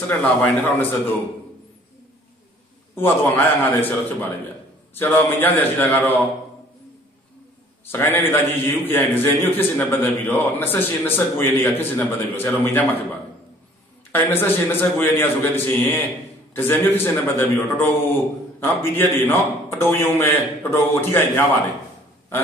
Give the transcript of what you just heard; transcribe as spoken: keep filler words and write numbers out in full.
ဆယ့်တစ်လပိုင်းနှစ်ထောင့်နှစ်ဆယ့်သုံးဥပတော်ကိုးရာ့ငါးဆယ်ဆရာတော်ဖြစ်ပါတယ်ဗျ။ဆရာတော်မိန့်ကြားစရာရှိတာကတော့ စကိုင်းတိုင်းဒေသကြီးရေဦးခရိုင်ဒဇယ်မြို့ဖြစ်စဉ်နဲ့ပတ်သက်ပြီးတော့နှစ်ဆယ့်ရှစ် နှစ်ဆယ့်ကိုးရက်နေ့ကဖြစ်စဉ်နဲ့ပတ်သက်ပြီးတော့ဆရာတော်မိန့်ကြားမှာဖြစ်ပါတယ်။အဲနှစ်ဆယ့်ရှစ် နှစ်ဆယ့်ကိုးရက်နေ့ကဆိုခဲ့တဲ့ရှင်ရင်ဒဇယ်မြို့ဖြစ်စဉ်နဲ့ပတ်သက်ပြီးတော့တော်တော်ကိုနော် P D F တွေနော်အတုံယုံပဲတော်တော်ကိုအထိခိုက်များပါတယ်။